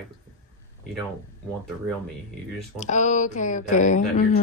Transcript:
You don't want the real me. You just want Oh, okay. That you're